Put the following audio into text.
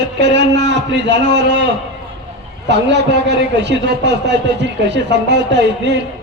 शेतकऱ्यांना आपली जनावरं चांगल्या प्रकारे कशी जोपासता येतील, कशी सांभाळता येतील.